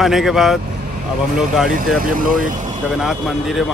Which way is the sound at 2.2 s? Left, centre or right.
Right.